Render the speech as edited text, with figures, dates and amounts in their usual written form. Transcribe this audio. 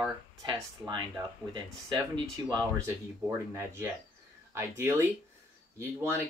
test lined up within 72 hours of you boarding that jet. Ideally, you'd want to